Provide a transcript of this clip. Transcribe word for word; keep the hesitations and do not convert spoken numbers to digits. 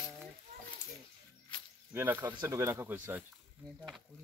Genda akasente ogenda kakozesa ki? Ngenda.